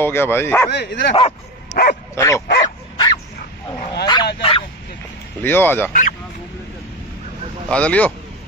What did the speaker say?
हो गया भाई, इधर चलो लियो, आजा आजा लियो।